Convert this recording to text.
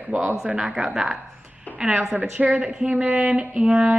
We'll also knock out that. And I also have a chair that came in, and